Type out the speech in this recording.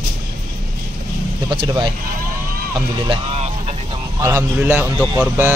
Dapat sudah, Pak, ya? Alhamdulillah. Alhamdulillah untuk korban.